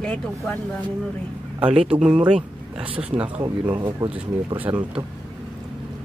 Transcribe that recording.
Late og kuan ba memory. Ah, late og memory. Asus nako, Ginoo ko, Diyos mio por santo.